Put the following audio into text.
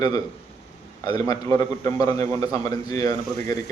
അതിൽ മറ്റുള്ളവരെ കുറ്റം പറഞ്ഞുകൊണ്ട് സമരം ചെയ്യാനും പ്രതികരിക്കാനും.